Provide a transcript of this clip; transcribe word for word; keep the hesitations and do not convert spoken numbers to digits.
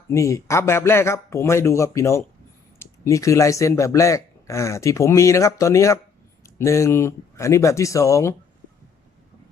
นี่อัพแบบแรกครับ ผมให้ดูครับพี่น้อง นี่คือลายเซ็นแบบแรกอ่าที่ผมมีนะครับตอนนี้ครับ หนึ่งอันนี้แบบที่สอง